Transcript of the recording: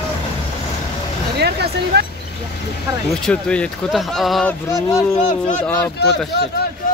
وٕچھِو تُہۍ ییٚتہِ کوٗتاہ آب روٗد، آب کوٗتاہ چھُ ییٚتہِ۔